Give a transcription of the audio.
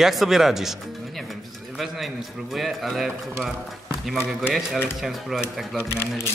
Jak sobie radzisz? No nie wiem, wezmę inny spróbuję, ale chyba nie mogę go jeść, ale chciałem spróbować tak dla odmiany, żeby...